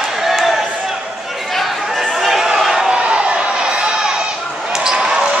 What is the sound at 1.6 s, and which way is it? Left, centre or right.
Chatter, centre.